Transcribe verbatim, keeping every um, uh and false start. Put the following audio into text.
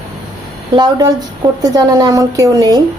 লাউ ডাল করতে জানে না এমন কেউ নেই।